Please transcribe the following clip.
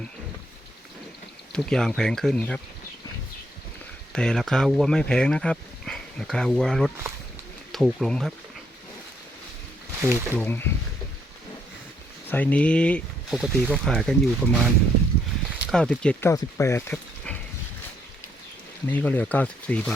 ทุกอย่างแพงขึ้นครับ แต่ราคาวัวไม่แพงนะครับ ราคาวัวลดถูกลงครับ ถูกลง ไซส์นี้ปกติก็ขายกันอยู่ประมาณ 97 98 ครับ อันนี้ก็เหลือ 94 บาท